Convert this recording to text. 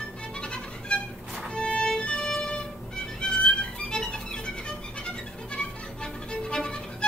(no speech)